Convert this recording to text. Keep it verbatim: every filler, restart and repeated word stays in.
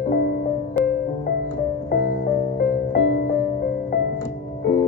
(no speech)